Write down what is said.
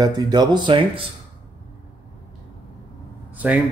Got the double sinks. Same